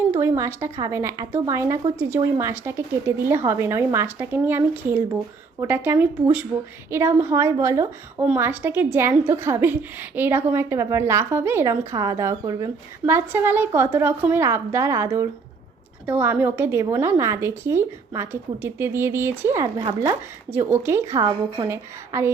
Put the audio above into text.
কিন্তু ওই মাছটা খাবে না, এত বায়না করছে যে ওই মাছটাকে কেটে দিলে হবে না, ওই মাছটাকে নিয়ে আমি খেলবো, ওটাকে আমি পুষবো। এরম হয় বলো, ও মাছটাকে জ্যান্ত খাবে, এইরকম একটা ব্যাপার, লাফাবে, এরম খাওয়া দাওয়া করবে। বাচ্চাবেলায় কত রকমের আবদার আদর। তো আমি ওকে দেবো না, না দেখিয়েই মাকে কুটিতে দিয়ে দিয়েছি, আর ভাবলাম যে ওকেই খাওয়াবো ক্ষণে। আর।